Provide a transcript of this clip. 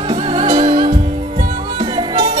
Nada me.